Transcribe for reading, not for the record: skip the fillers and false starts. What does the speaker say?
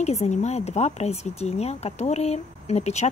Занимает два произведения, которые напечатаны.